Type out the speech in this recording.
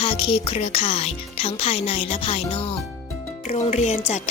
ภาคีเครือข่ายทั้งภายในและภายนอก โรงเรียนจัด